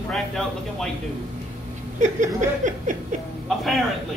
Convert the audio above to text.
Cracked out looking white dude. Apparently.